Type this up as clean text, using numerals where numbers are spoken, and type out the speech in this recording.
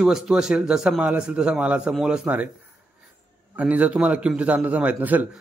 वस्तू असेल, जसा माल असेल तसा मालाचा मोल असणार आहे. आणि जर तुम्हाला किमतीचा अंदाज माहीत नसेल.